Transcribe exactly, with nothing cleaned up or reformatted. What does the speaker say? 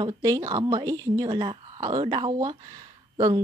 Nổi tiếng ở Mỹ, hình như là ở đâu á, gần.